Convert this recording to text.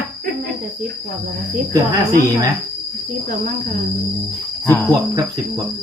แม่นจะ10 ขวบแล้วก็10 เกิด54ไหม 10แล้วมั้งค่ะ 10 ขวบครับ10 ขวบ